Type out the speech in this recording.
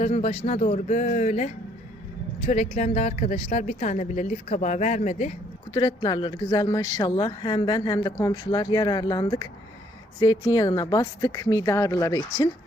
Başına doğru böyle çöreklendi arkadaşlar. Bir tane bile lif kabağı vermedi. Kudret narları güzel maşallah. Hem ben hem de komşular yararlandık. Zeytinyağına bastık mide ağrıları için.